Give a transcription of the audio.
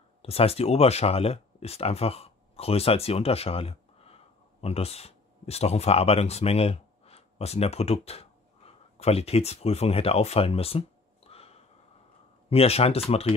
Das heißt, die Oberschale ist einfach größer als die Unterschale. Und das ist doch ein Verarbeitungsmängel, was in der Produktqualitätsprüfung hätte auffallen müssen. Mir erscheint das Material